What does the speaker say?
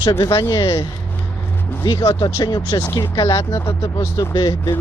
Przebywanie w ich otoczeniu przez kilka lat, no to po prostu by